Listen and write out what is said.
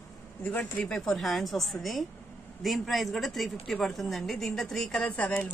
ఇది కూడా 3/4 హ్యాండ్స్ వస్తుంది. దీని ప్రైస్ కూడా 350 పడుతుందండి. దీంట్లో 3 కలర్స్ అవైలబుల్.